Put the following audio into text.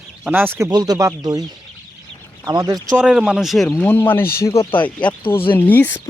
মানে আজকে বলতে বাধ্যই, আমাদের চরের মানুষের মন মানসিকতা এত যে নিচ।